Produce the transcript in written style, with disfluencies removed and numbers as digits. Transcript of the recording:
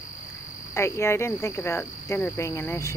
I didn't think about dinner being an issue.